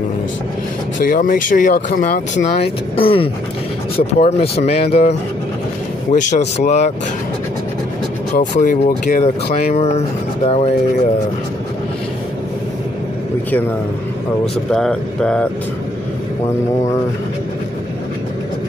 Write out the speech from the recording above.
Anyways, so y'all make sure y'all come out tonight. Support Miss Amanda. Wish us luck. Hopefully we'll get a claimer. That way we can, oh, it was a bat. One more.